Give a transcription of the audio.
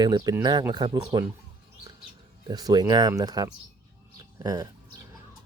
งหรือเป็นนาคนะครับทุกคน แต่สวยงามนะครับ